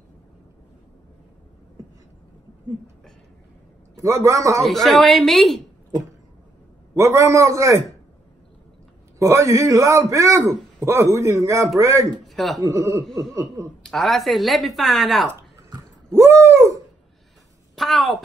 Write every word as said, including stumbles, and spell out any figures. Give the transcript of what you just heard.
What Grandma say? It sure ain't me. What Grandma say? Well, you eating a lot of pickles. Well, we just got pregnant. Huh. All I said, let me find out. Woo! Pow.